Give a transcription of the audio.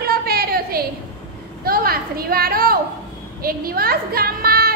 પહેર્યો છે. તો વાંસળીવાળો એક દિવસ ગામમાં.